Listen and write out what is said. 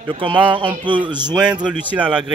De comment on peut joindre l'utile à l'agréable.